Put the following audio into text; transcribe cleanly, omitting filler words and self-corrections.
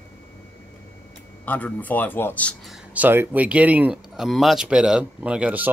105 watts. So we're getting a much better, when I go to